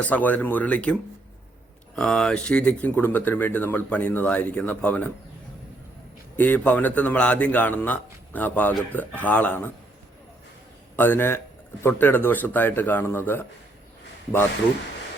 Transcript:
സഹോദരൻ മുരളിക്കും ഷീജയ്ക്കും കുടുംബത്തിനും വേണ്ടി നമ്മൾ പണിയുന്നതായിരിക്കുന്ന ഭവനം. ഈ ഭവനത്തെ നമ്മൾ ആദ്യം കാണുന്ന ആ ഭാഗത്ത് ഹാളാണ്. അതിന് തൊട്ടിടതുവശത്തായിട്ട് കാണുന്നത് ബാത്റൂം.